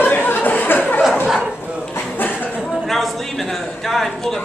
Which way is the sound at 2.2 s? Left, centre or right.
Left.